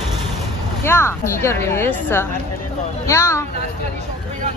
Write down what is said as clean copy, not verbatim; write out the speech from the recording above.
ཡ། 200་རེད་ས། ཡ།